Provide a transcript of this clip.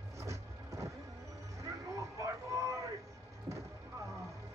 Get off my way!